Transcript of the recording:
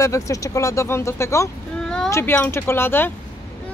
Chcesz czekoladową do tego? No. Czy białą czekoladę?